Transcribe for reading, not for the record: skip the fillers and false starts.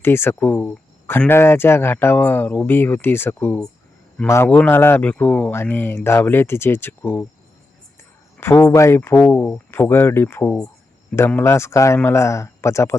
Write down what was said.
ती सकू, खंडाळ्याच्या घाटावर उभी होती सकू, मागून आला भिकू आणि दाबले तिचे चिकू. फू बाई फू फुगडी फू, दमलास काय मला पचापचा.